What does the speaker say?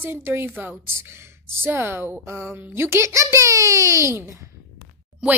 3 votes. So, you get nothing! Wait.